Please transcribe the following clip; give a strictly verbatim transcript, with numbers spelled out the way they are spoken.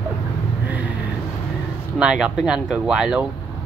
Nay gặp Tuấn Anh cười hoài luôn.